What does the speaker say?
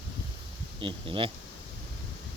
นี่เห็นไหม